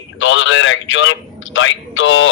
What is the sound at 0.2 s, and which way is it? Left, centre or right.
A man's voice, left.